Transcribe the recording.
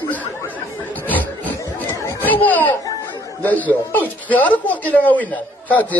Awa! D acu? Ur tekfi ara akk waqila a winna. Xaṭi.